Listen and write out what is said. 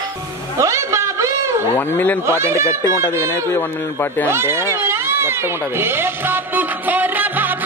1 million party అంటే గట్టిగా ఉంటుంది. వినాయకుడి 1 మిలియన్ పార్టీ అంటే గట్టిగా ఉంటుంది.